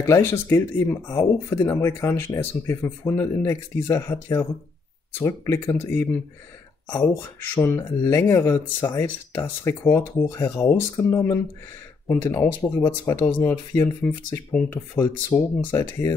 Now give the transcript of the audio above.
Gleiches gilt eben auch für den amerikanischen S&P 500 Index. Dieser hat ja zurückblickend eben auch schon längere Zeit das Rekordhoch herausgenommen und den Ausbruch über 2954 Punkte vollzogen. Seither